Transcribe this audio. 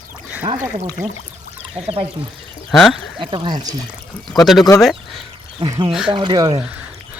হ্যাঁ, কত বছর একটা পাইছি। হ্যাঁ, একটা পাইছি। কতটুকু হবে? মোটামুটি হবে।